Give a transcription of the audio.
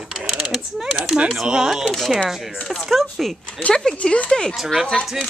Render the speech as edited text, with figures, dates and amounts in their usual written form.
It's a nice, That's an nice rocking chair. It's comfy. Terrific Tuesday. Terrific Tuesday.